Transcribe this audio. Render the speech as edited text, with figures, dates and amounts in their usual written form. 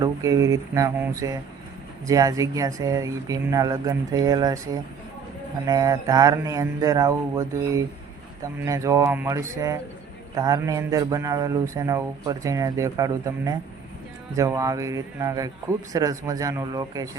કેવી રીતના શું છે. જે આ જગ્યા છે એ ભીમના લગ્ન થયેલા છે અને ધારની અંદર આવું બધું તમને જોવા મળશે. ધારની અંદર બનાવેલું છે ને ઉપર જઈને દેખાડું તમને. જો આવી રીતના કંઈક ખૂબ સરસ મજાનું લોકેશન.